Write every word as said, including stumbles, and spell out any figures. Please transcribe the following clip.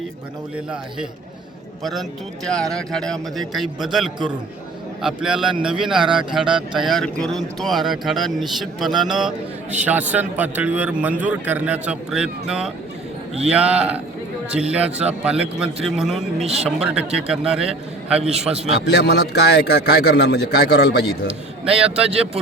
बनवलेला आहे, परंतु त्या आराखड्यामध्ये काही बदल करून आपल्याला नवीन आराखडा तयार करून तो आराखडा निश्चितपणानं शासन पातळीवर मंजूर करण्याचा प्रयत्न या जिल्ह्याचा पालकमंत्री म्हणून मी शंभर टक्के करणार आहे, हा विश्वास व्यक्त आपल्या मनात काय आहे, काय काय करणार, म्हणजे काय करायला पाहिजे इथं? नाही, आता जे.